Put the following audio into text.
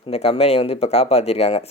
இந்த கம்பெனியை வந்து இப்போ காப்பாற்றிருக்காங்க.